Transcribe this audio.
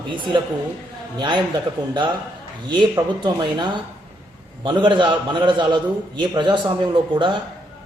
బీసీలకు న్యాయం దక్కకుండా ఏ ప్రభుత్వమైనా మనుగడ జాలదు. ఏ ప్రజాస్వామ్యంలో కూడా.